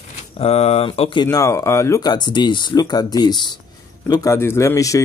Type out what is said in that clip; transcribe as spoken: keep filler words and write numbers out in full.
Um, okay, now uh, look at this, look at this, look at this. Let me show you.